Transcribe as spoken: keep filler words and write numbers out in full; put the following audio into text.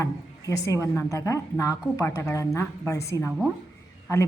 S A one ಅಂದಾಗ ನಾಲ್ಕು ಪಾಠಗಳನ್ನು ಬಳಸಿ ನಾವು ಅಲ್ಲಿ.